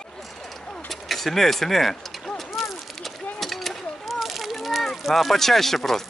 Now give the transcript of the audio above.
Сильнее, сильнее. Мам, я не буду. А, почаще просто.